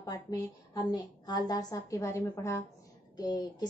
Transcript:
Part में हमने हालदार साहब के बारे में पढ़ा कि किस।